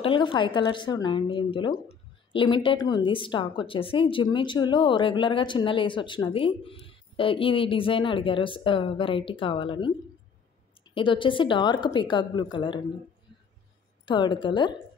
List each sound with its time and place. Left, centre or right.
0.0 s speech: left
11.0 s speech: left
14.0 s speech: centre